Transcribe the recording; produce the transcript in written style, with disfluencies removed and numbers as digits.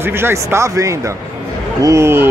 Inclusive já está à venda. O